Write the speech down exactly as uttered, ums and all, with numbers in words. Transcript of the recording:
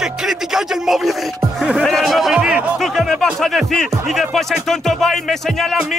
Que crítica y el Moby Dick. Era el Moby Dick, ¿tú qué me vas a decir? Y después el tonto va y me señala a mí.